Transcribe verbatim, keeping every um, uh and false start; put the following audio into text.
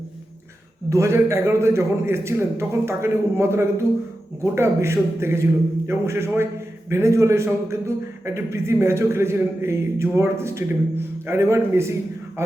দু হাজার এগারোতে যখন এসেছিলেন, তখন তাকে নিয়ে উন্মাদনা কিন্তু গোটা বিশ্ব দেখেছিল এবং সে সময় ভেনেজুয়েলার সঙ্গে কিন্তু একটি প্রীতি ম্যাচও খেলেছিলেন এই যুবভারতী স্টেডিয়ামে। আর এবার মেসি।